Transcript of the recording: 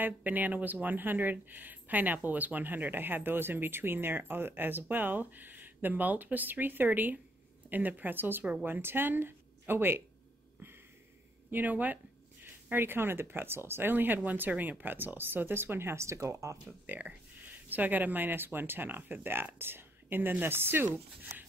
Banana was 100, pineapple was 100. I had those in between there as well. The malt was $3.30 and the pretzels were $1.10. Oh wait, you know what? I already counted the pretzels. I only had one serving of pretzels, so this one has to go off of there. So I got a minus 110 off of that. And then the soup,